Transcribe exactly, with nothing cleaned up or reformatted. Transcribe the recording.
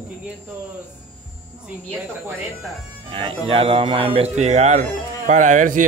quinientos quinientos cuarenta. Ay, ya lo vamos a investigar para ver si...